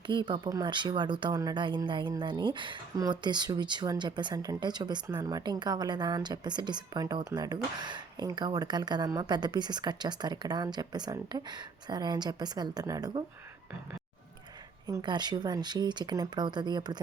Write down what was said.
పాపం మనిషి అడుగుతూ ఉన్నాడు అయిందా అయిందా అని. మూత తీసి చూపించు అని చెప్పేసి అంటే చూపిస్తుంది అనమాట. ఇంకా అవ్వలేదా అని చెప్పేసి డిసప్పాయింట్ అవుతున్నాడు. ఇంకా ఉడకాలి కదమ్మా, పెద్ద పీసెస్ కట్ చేస్తారు ఇక్కడ అని చెప్పేసి అంటే సరే అని చెప్పేసి వెళ్తున్నాడు. ఇంకా హర్షి వంశీ చికెన్ ఎప్పుడు అవుతుంది, ఎప్పుడు.